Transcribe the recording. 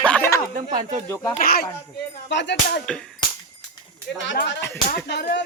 एकदम पांचट जोका. पांचट.